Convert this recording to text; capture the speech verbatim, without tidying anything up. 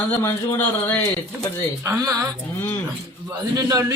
అంతా మంచిగా ఉండాలి రే తిరుపతి. అన్న, వదిన.